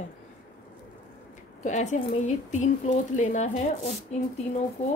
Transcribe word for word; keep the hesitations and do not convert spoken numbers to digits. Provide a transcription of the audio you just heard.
तो ऐसे हमें ये तीन क्लोथ लेना है और इन तीनों को।